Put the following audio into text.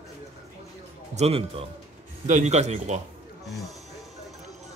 残念だった。第2回戦行こうか。うん。